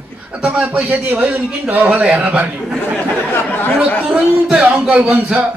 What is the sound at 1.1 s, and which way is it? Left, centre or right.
A man's voice, right.